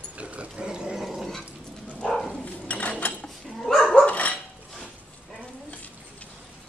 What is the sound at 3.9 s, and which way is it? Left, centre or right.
Dog, left.